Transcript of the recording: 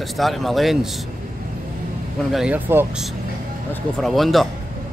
Start my lens. When I'm going to Airfox. Let's go for a wander.